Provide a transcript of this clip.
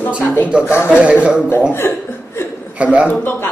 前工作單位喺香港，係咪啊？咁多。